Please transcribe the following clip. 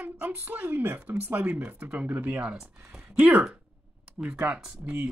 I'm slightly miffed. I'm slightly miffed, if I'm going to be honest. Here, we've got the